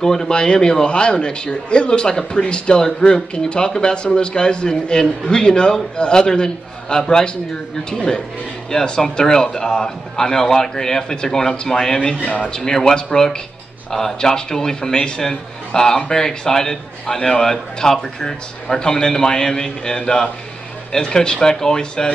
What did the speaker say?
Going to Miami of Ohio next year. It looks like a pretty stellar group. Can you talk about some of those guys and who you know other than Bryson, your teammate? Yes, I'm thrilled. I know a lot of great athletes are going up to Miami. Jameer Westbrook, Josh Dooley from Mason. I'm very excited. I know top recruits are coming into Miami, and as Coach Speck always says,